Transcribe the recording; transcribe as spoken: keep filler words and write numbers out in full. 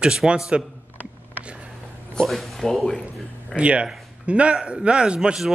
Just wants to, It's like bowing, right? yeah, not, not as much as